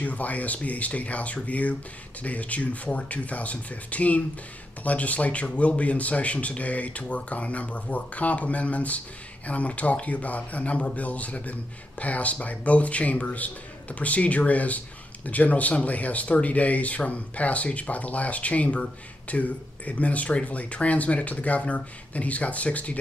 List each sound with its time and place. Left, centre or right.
0.0 s speech: left